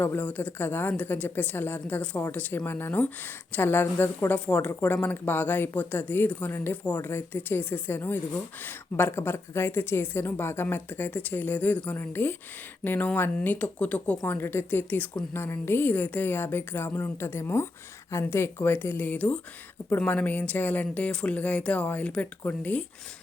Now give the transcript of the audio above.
Trouble అవుతుంది కదా, అందుకని చెప్పేసి చల్లారిన తర్వాత పౌడర్ చేయమన్నాను. చల్లారిన తర్వాత కూడా పౌడర్ కూడా మనకి బాగా అయిపోతుంది. ఇదిగోనండి పౌడర్ అయితే చేసేసాను. ఇదిగో బరక బరకగా అయితే చేసాను, బాగా మెత్తగా అయితే చేయలేదు. ఇదిగోనండి నేను అన్నీ తక్కువ తక్కువ క్వాంటిటీ తీసుకుంటున్నానండి. ఇదైతే 50 గ్రాములు ఉంటుందేమో, అంతే, ఎక్కువైతే లేదు. ఇప్పుడు మనం ఏం చేయాలంటే ఫుల్గా అయితే ఆయిల్ పెట్టుకోండి.